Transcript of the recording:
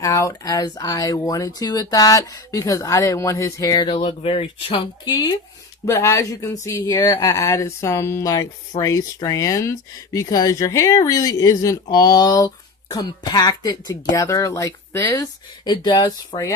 out as I wanted to with that because I didn't want his hair to look very chunky. But as you can see here, I added some like fray strands because your hair really isn't all compacted together like this. It does fray.